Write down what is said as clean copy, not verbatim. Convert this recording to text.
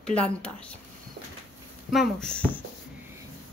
Plantas. Vamos.